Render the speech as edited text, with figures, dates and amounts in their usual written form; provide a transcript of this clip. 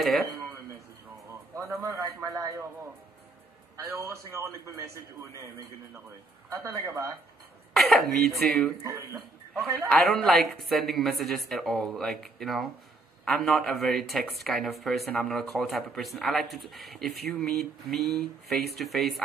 Yung mga message mo ko. Oo naman, kahit malayo ako. Ayoko kasi nga ako nagme-message una eh. May ganun ako eh. Ah, talaga ba? Me too. Okay lang. Okay lang. I don't like sending messages at all. Like, I'm not a very text kind of person. I'm not a call type of person. I like to, if you meet me face to face,